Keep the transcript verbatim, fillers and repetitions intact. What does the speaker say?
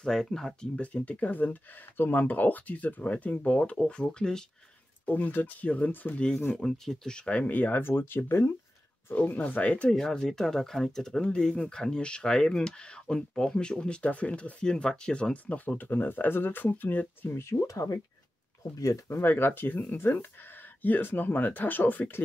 Seiten hat, die ein bisschen dicker sind. So, man braucht dieses Writing Board auch wirklich, um das hier rinzulegen und hier zu schreiben, egal wo ich hier bin, auf irgendeiner Seite, ja, seht ihr, da kann ich das drin legen, kann hier schreiben und brauche mich auch nicht dafür interessieren, was hier sonst noch so drin ist. Also das funktioniert ziemlich gut, habe ich probiert. Wenn wir gerade hier hinten sind, hier ist nochmal eine Tasche aufgeklebt.